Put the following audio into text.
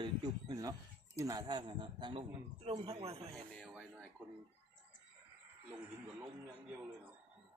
จุบเนาะอยู่หน้าทางอะเนาะทางลง ลงทั้งวัน ให้แนวไว้หน่อยคน ลงหินก็ลงอย่างเดียวเลยเนาะ